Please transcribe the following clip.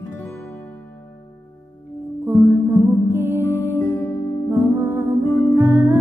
골목길 머뭇.